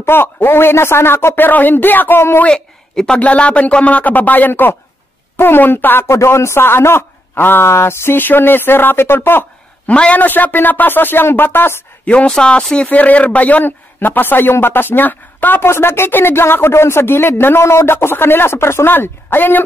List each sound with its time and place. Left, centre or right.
0.0 s speech: left
2.4 s a sound: centre
3.2 s speech: left
6.0 s a man's voice: left
7.6 s a man's voice: left
8.2 s speech: left
9.8 s speech: left
10.2 s speech: left
12.1 s speech: left
13.9 s speech: left
15.6 s speech: left
18.9 s speech: left